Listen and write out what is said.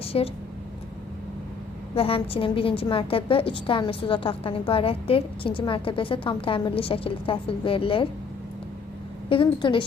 Və həmçinin birinci mərtəbə 3 təmirsiz otaqdan ibarətdir. İkinci mərtəbə isə tam təmirli şəkildə təhvil verilir. Evin bütün.